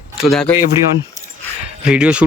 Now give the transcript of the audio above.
তো দেখো everyone, video.